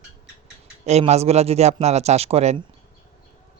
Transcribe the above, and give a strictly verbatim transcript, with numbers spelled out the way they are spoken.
এই মাছগুলা যদি আপনারা চাষ করেন।